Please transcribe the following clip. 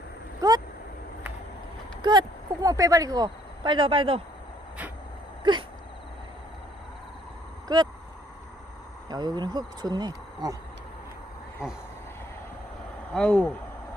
끝! 끝! 콧구멍 빼, 빨리 그거. 빨리 더, 빨리 더. 끝! 끝! 야, 여기는 흙 좋네. 아우.